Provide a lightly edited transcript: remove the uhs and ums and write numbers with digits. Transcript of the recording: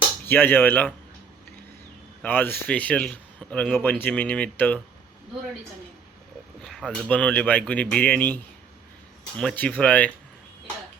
या जेवायला. आज स्पेशल रंगपंचमीनिमित्त आज बनवली बायकोनी बिर्याणी, मच्छी फ्राय.